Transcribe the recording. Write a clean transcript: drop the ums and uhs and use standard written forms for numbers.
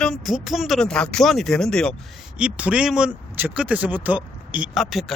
이런 부품들은 다 교환이 되는데요. 이 프레임은 저 끝에서부터 이 앞에까지.